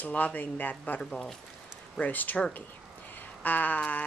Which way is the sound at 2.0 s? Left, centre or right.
Left.